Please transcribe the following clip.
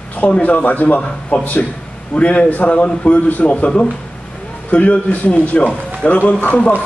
처음이자 마지막 법칙. 우리의 사랑은 보여줄 수는 없어도 들려줄 수는 있지요. 여러분 큰 박수.